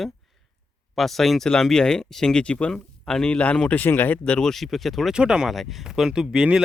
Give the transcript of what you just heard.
5-6 inch लांबी आहे शेंगेची पण आणि लहान मोठे शेंग आहेत. दरवर्षीपेक्षा थोडा छोटा माल आहे, परंतु बेनीला.